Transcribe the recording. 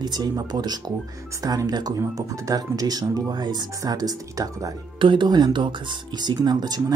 Edicija ima podršku starim dekovima poput Dark Magician, Blue Eyes, Stardust i tako dalje. To je dovoljan dokaz i signal da ćemo.